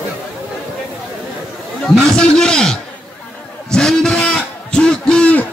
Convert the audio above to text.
Masalguda Chandra Chuku.